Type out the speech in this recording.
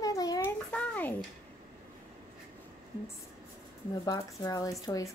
Lair inside. It's the box where all his toys